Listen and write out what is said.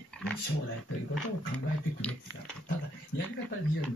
将来ということを考えてくれてたと。ただ、やり方は非常に。